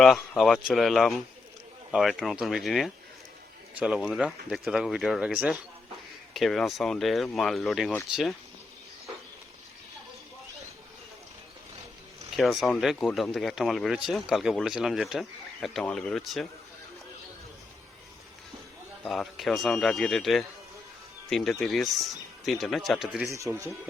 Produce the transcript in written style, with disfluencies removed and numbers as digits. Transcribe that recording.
আবার চলে এলাম আবার একটা নতুন ভিডিও নিয়ে। চলো বন্ধুরা, দেখতে থাকো ভিডিওটা। কিসের খেপে সাউন্ডের মাল লোডিং হচ্ছে। খেপা সাউন্ডে গোডাউন থেকে একটা মাল বেরোচ্ছে, কালকে বলেছিলাম যেটা, একটা মাল বেরোচ্ছে। আর খেপা সাউন্ড আজকে ডেটে 3:30, 3টে নয় 4:30ই চলছে।